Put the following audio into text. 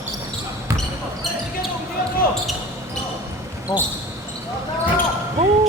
어.